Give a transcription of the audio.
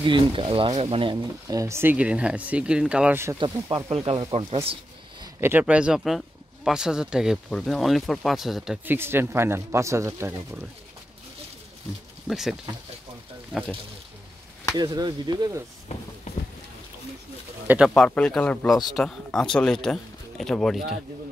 Green colour, মানে আমি sea green, হ্যাঁ সি গ্রিন কালারের সাথে আপনার purple colour contrast. এটার প্রাইসও আপনার 5000 টাকায় পড়বে, অনলি ফর 5000 টাকা, fixed and final 5000 টাকা পড়বে। Back side, ওকে। এটা পার্পল কালার ব্লাউজটা, আঁচল এটা, এটা বডিটা।